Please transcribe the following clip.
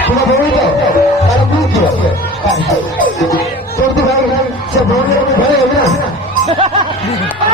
ତୁମ ଭଉଣୀ ତ ତାର ମୁଁ କିଏ? ତୋର ଭାଇ, ସେ ଭଉଣୀର ମୁଁ ଭୟ ହେବି ନା।